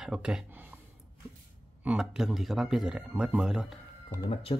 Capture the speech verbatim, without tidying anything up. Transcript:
Ok. Mặt lưng thì các bác biết rồi đấy, mất mới luôn. Còn cái mặt trước.